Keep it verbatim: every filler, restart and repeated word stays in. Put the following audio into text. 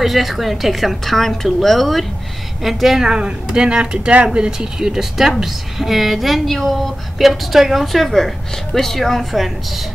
It's just going to take some time to load, and then um, then after that I'm going to teach you the steps, and then you'll be able to start your own server with your own friends.